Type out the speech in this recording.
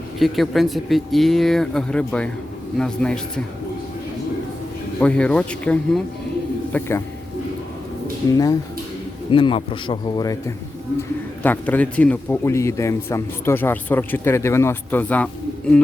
Тільки, в принципі, і гриби на знижці. Огірочки, ну, таке. Нема про що говорити. Так, традиційно по олії дивимося. Стожар 44,90 за.